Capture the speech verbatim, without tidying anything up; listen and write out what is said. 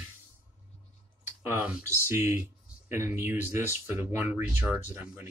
Um, to see, and then use this for the one recharge that I'm gonna